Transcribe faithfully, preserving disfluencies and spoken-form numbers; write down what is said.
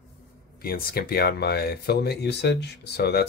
Being skimpy on my filament usage, so that's